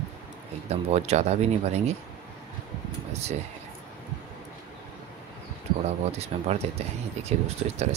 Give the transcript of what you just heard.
एकदम बहुत ज़्यादा भी नहीं भरेंगे, वैसे थोड़ा बहुत इसमें भर देते हैं। ये देखिए दोस्तों, इस तरह।